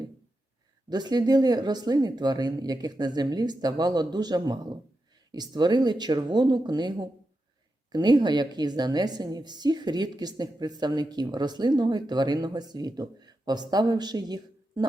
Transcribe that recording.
Дослідили рослин і тварин, яких на землі ставало дуже мало, і створили Червону книгу, книга, якій занесені всіх рідкісних представників рослинного і тваринного світу, поставивши їх на